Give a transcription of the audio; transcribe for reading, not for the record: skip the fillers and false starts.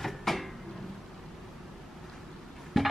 (no speech)